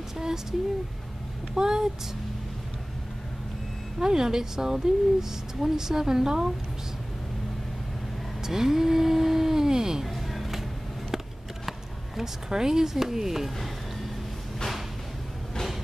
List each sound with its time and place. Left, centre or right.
0.2 s a woman's voice: centre
4.0 s a woman's voice: right
8.4 s a sound: centre
10.0 s music: centre
12.2 s a woman's voice: centre